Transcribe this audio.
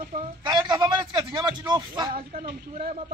Kana tikafamba netsika dzenyama tinofa. Asi kana muchiuraya.